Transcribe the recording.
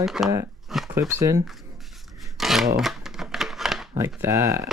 Like that. It clips in. Oh, like that.